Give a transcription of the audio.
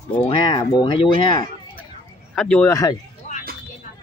Buồn ha, buồn hay vui ha? Hết vui rồi.